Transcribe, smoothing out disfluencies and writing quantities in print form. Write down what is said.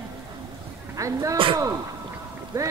And now.